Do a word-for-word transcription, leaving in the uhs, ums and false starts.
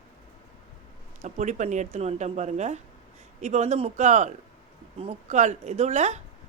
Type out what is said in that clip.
நான் பொடி பண்ணி எடுத்துன்னு வந்துட்டேன் பாருங்கள். இப்போ வந்து முக்கால் முக்கால் இதுவில்.